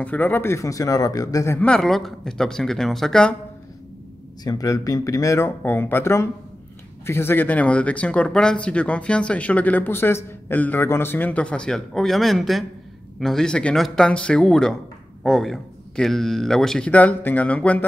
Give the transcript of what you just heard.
Configura rápido y funciona rápido. Desde SmartLock, esta opción que tenemos acá, siempre el pin primero o un patrón. Fíjense que tenemos detección corporal, sitio de confianza, y yo lo que le puse es el reconocimiento facial. Obviamente nos dice que no es tan seguro, obvio, que la huella digital, ténganlo en cuenta.